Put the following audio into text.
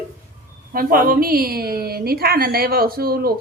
เพิ่นพ่อบ่มีนิทานอันใดเว้าสู่ลูก